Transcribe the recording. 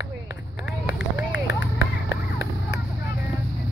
Swing. Nice swing.